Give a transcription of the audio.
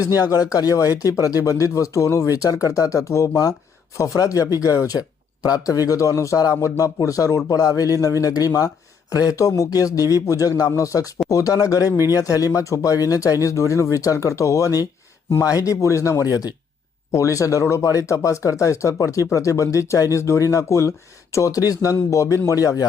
પોલીસની આ કડક કાર્યવાહીથી પ્રતિબંધિત વસ્તુઓનું વેચાણ કરતા તત્વોમાં ફફડાટ વ્યાપી ગયો છે. પ્રાપ્ત વિગતો અનુસાર, આમોદમાં પુરસા રોડ પર આવેલી નવી નગરીમાં રહેતો મુકેશ દેવી પૂજક નામનો શખ્સ પોતાના ઘરે મીણિયા થેલીમાં છુપાવીને ચાઇનીઝ દોરીનું વેચાણ કરતો હોવાની માહિતી પોલીસને મળી હતી. પોલીસે દરોડો પાડી તપાસ કરતા સ્થળ પરથી પ્રતિબંધિત ચાઇનીઝ દોરીના કુલ 34 નંગ બોબિન મળી આવ્યા.